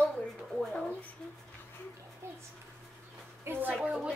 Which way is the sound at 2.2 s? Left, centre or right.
Right.